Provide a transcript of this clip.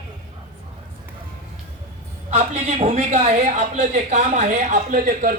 आपली जी भूमिका आहे, आपलं जे काम आहे, आपलं जे कर्तव्य.